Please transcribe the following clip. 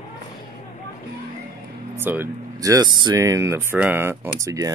So just seeing the front once again.